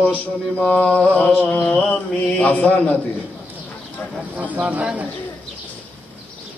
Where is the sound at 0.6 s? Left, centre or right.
Centre.